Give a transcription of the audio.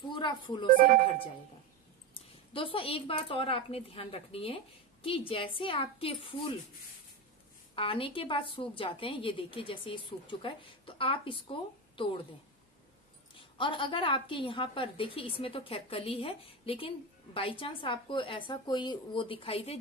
पूरा फूलों से भर जाएगा। दोस्तों एक बात और आपने ध्यान रखनी है कि जैसे आपके फूल आने के बाद सूख जाते हैं, ये देखिए जैसे ये सूख चुका है, तो आप इसको तोड़ दें। और अगर आपके यहाँ पर देखिए इसमें तो खैर कली है, लेकिन बाई चांस आपको ऐसा कोई वो दिखाई दे।